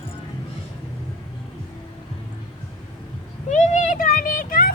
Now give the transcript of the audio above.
พี่ตัวนี้ก็